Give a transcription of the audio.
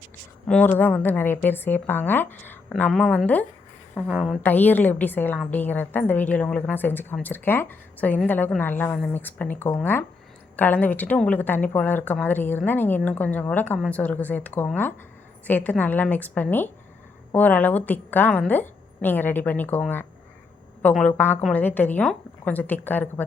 மோர் தான் வந்து நிறைய பேர் சேர்ப்பாங்க. நம்ம வந்து தயிரில் எப்படி செய்யலாம் அப்படிங்கிறத இந்த வீடியோவில் உங்களுக்கு நான் செஞ்சு காமிச்சிருக்கேன். ஸோ இந்த அளவுக்கு நல்லா வந்து மிக்ஸ் பண்ணிக்கோங்க. கலந்து விட்டுட்டு உங்களுக்கு தண்ணி போல் இருக்க மாதிரி இருந்தால் நீங்கள் இன்னும் கொஞ்சம் கூட கம்மஞ்சோறுக்கு சேர்த்துக்கோங்க. சேர்த்து நல்லா மிக்ஸ் பண்ணி ஓரளவு திக்காக வந்து நீங்கள் ரெடி பண்ணிக்கோங்க. இப்போ உங்களுக்கு பார்க்கும் பொழுதே தெரியும் கொஞ்சம் திக்காக இருக்குது.